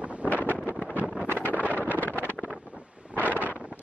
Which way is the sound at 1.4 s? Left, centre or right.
Right.